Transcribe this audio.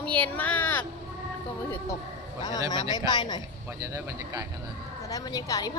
เย็นมาก ก็มือถือตก กว่าจะได้บรรยากาศ บ๊ายบายหน่อย กว่าจะได้บรรยากาศขนาดนี้ จะได้บรรยากาศที่